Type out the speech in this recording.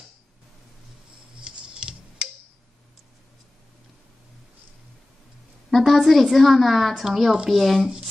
那到这里之后呢，从右边。